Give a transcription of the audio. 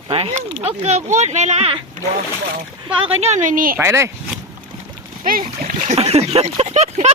ไป เอาเกลือพูดไหมล่ะ บ่เอาก็ย้อนไว้นี่ ไปเลย ไป